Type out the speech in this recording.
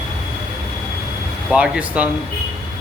Pakistan.